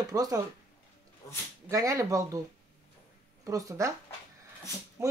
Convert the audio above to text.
Просто гоняли балду. Просто, да? Мы.